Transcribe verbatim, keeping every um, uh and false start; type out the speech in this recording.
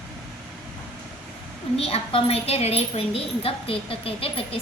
ఉన్ని అప్పం అయితే రెడీ అయిపోయింది. ఇంకా ప్లేట్లోకి అయితే పెట్టేసి.